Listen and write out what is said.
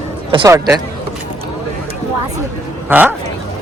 कसं वाटतंय? हा.